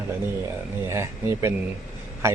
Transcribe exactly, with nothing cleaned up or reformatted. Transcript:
แล้วนี่นี่ฮะนี่เป็นไฮ